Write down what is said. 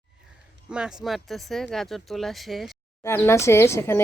মাছ মারতেছে, গাজর তোলা শেষ, রান্না শেষ। এখানে।